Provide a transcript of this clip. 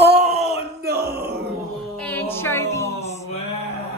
Oh no! Anchovies. Oh, wow.